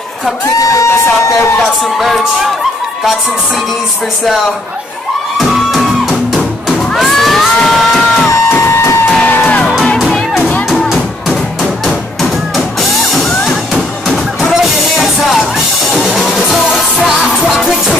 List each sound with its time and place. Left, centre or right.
0.7 s speech: left
2.0 s speech: centre
5.5 s music: centre
8.3 s music: left
9.2 s music: left
11.8 s music: centre
14.0 s a sound: centre
14.5 s music: centre